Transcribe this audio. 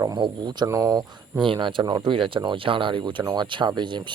တော့မဟုတ်ဘူး။ကျွန်တော်မြင်တာကျွန်တော်တွေ့တာကျွန်တော်ရတာတွေကိုကျွန်တော်ကချပေးခြင်း။